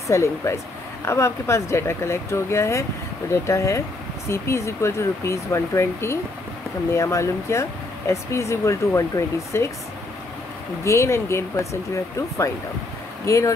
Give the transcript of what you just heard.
Selling price. अब आपके पास data collect हो गया है, तो डेटा है CP is equal to ₹120, हमने यहाँ मालूम किया। SP is equal to 126। Gain and gain percent you have to find out. Gain और